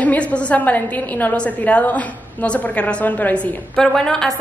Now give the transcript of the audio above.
Mi esposo San Valentín y no los he tirado. No sé por qué razón, pero ahí siguen. Pero bueno, hasta